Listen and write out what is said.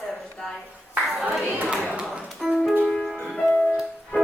Рождає.